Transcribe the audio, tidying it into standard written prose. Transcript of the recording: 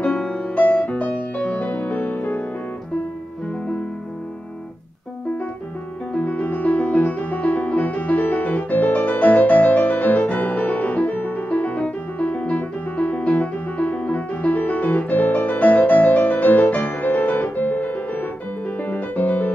(no speech)